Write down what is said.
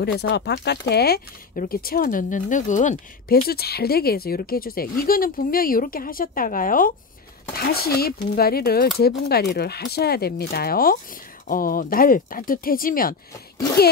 그래서 바깥에 이렇게 채워 넣는 흙은 배수 잘 되게 해서 이렇게 해주세요. 이거는 분명히 이렇게 하셨다가요, 다시 분갈이를 재분갈이를 하셔야 됩니다요. 날 따뜻해지면 이게.